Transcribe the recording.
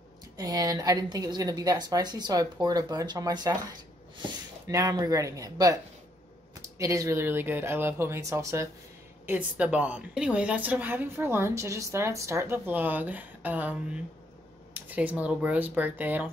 And I didn't think it was going to be that spicy, so I poured a bunch on my salad. Now I'm regretting it, but it is really, really good. I love homemade salsa. It's the bomb. Anyway, that's what I'm having for lunch. I just thought I'd start the vlog. Today's my little bro's birthday. I don't